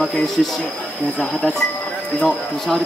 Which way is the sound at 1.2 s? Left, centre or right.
Centre.